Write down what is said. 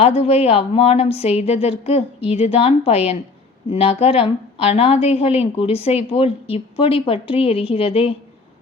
சாதுவை அவமானம் செய்ததற்கு இதுதான் பயன். நகரம் அநாதைகளின் குடிசைபோல் இப்படிப் பற்றி எரிகிறதே!